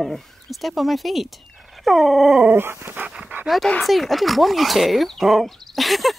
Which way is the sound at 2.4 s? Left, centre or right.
Right.